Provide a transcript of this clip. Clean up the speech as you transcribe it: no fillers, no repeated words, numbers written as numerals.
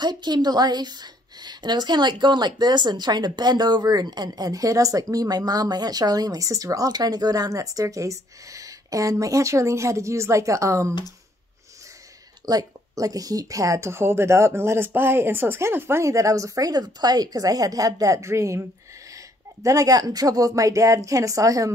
Pipe came to life, and it was kind of like going like this and trying to bend over and hit us. Like me, my mom, my Aunt Charlene, my sister were all trying to go down that staircase. And my Aunt Charlene had to use like a heat pad to hold it up and let us by. And so it's kind of funny that I was afraid of the pipe because I had had that dream. Then I got in trouble with my dad and kind of saw him.